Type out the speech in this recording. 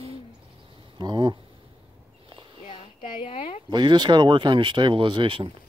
Oh. Yeah, Daddy, I have But you just got to work on your stabilization.